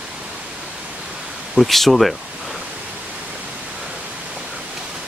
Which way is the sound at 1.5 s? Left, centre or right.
Centre.